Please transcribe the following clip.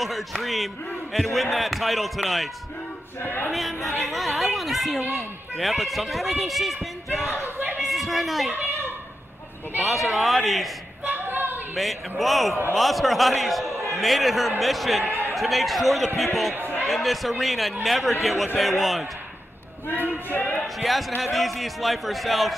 Her dream and win that title tonight. I mean, I'm not gonna lie, I want to see her win. Yeah, but sometimes everything she's been through, this is her night. But Mazzerati's made it her mission to make sure the people in this arena never get what they want. She hasn't had the easiest life herself.